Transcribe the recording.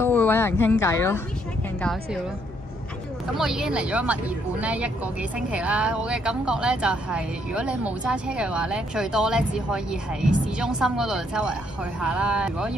都會揾人傾偈咯，勁搞笑咯。咁我已經嚟咗墨爾本咧一個幾星期啦。我嘅感覺咧就係，如果你冇揸車嘅話咧，最多咧只可以喺市中心嗰度周圍去下啦。如果要